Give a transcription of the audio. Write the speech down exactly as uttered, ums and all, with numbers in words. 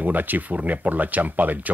Una chifurnia por la champa del.